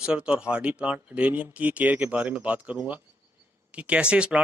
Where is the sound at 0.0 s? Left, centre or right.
Centre.